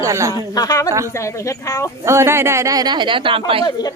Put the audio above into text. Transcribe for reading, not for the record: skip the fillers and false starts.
กันล่ะ หามันดีใจไปเฮ็ดข้าว เออได้ได้ได้ได้ได้ตามไป ไปเฮ็ด